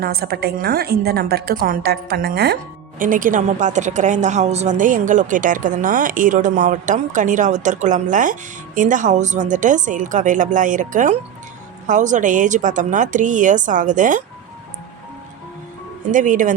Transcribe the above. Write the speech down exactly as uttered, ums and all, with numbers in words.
ஆசைப்பட்டீங்கன்னா இந்த நம்பருக்கு காண்டாக்ட் பண்ணுங்கள். இன்றைக்கி நம்ம பார்த்துட்ருக்கிற இந்த ஹவுஸ் வந்து எங்கே லொக்கேட்டாக இருக்குதுன்னா, ஈரோடு மாவட்டம் கனிராவுத்தர் குளமில் இந்த ஹவுஸ் வந்துட்டு சேல்க்கு அவைலபிளாக இருக்குது. ஹவுஸோட ஏஜ் பார்த்தோம்னா த்ரீ இயர்ஸ் ஆகுது. இந்த வீடு வந்து.